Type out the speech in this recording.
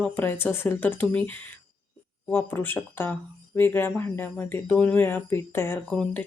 वापरायचं असेल तर तुम्ही वापरू शकता. वेगळ्या भांड्यामध्ये 2 वेळा पीठ तयार करून ते.